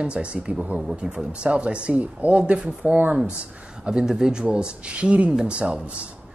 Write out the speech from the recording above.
I see people who are working for themselves. I see all different forms of individuals cheating themselves.